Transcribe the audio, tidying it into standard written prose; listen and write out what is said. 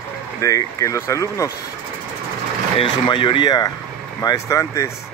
De que los alumnos, en su mayoría maestrantes.